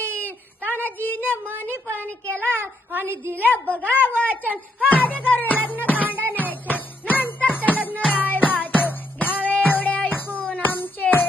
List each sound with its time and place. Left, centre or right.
0.0 s a sound: left
1.5 s a woman's voice: left
2.9 s a woman's voice: right
3.4 s a woman's voice: left
4.5 s speech: right
5.2 s a woman's voice: left
5.6 s music: left
5.9 s music: right
7.1 s music: left